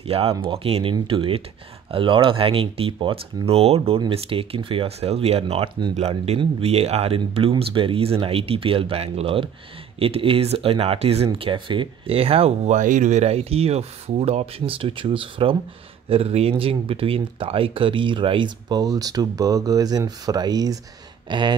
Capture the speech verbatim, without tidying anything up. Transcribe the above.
Yeah, I'm walking into it. A lot of hanging teapots. No, don't mistake it for yourself. We are not in London. We are in Bloomsbury's in I T P L Bangalore. It is an artisan cafe. They have wide variety of food options to choose from, ranging between Thai curry, rice bowls to burgers and fries and